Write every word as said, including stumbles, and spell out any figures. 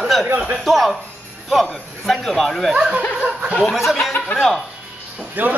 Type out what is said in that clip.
的多少多少个？三个吧，对不对？我们这边有没有？刘？